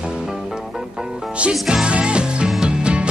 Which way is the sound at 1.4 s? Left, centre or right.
Right.